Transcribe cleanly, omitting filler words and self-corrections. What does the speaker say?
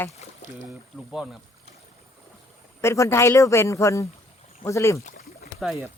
คือลุงป้อนครับ เป็นคนไทยหรือเป็นคนมุสลิม ใต้ครับ